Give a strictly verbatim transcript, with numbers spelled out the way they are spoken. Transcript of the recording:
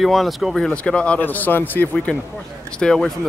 You want? Let's go over here. Let's get out of the sun. See if we can stay away from the